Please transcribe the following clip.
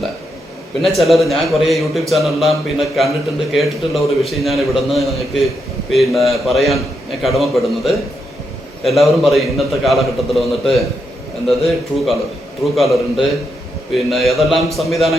പിന്നെ ചിലർ, ഞാൻ കുറേ യൂട്യൂബ് ചാനലെല്ലാം പിന്നെ കണ്ടിട്ടുണ്ട്, കേട്ടിട്ടുള്ള ഒരു വിഷയം ഞാൻ ഇവിടെ നിന്ന് നിങ്ങൾക്ക് പിന്നെ പറയാൻ ഞാൻ കടമപ്പെടുന്നത്. എല്ലാവരും പറയും ഇന്നത്തെ കാലഘട്ടത്തിൽ വന്നിട്ട് എന്തത് ട്രൂ കോളർ ഉണ്ട്, പിന്നെ ഏതെല്ലാം സംവിധാനം.